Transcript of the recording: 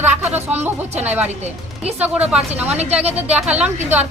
রাখাটা সম্ভব হচ্ছে না এই বাড়িতে, চিকিৎসা করে পারছি না। অনেক জায়গাতে দেখালাম কিন্তু আর।